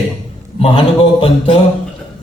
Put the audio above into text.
महानुभाव पंथ.